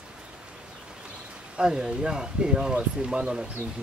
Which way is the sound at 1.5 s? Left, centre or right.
Centre.